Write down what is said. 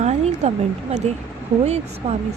आणि कमेंटमध्ये होय स्वामी.